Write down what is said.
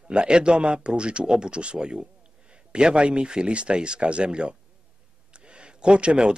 Na Edoma pružit ću obuću svoju. Pjevaj mi, Filistejska zemljo. Ko će me od